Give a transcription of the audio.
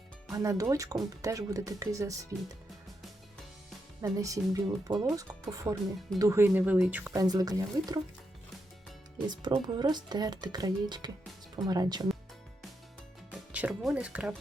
А над очком теж буде такий засвіт. Нанесіть білу полоску по формі дуги невеличку, пензлик я витру і спробую розтерти краєчки з помаранчевим. Червоний скраб.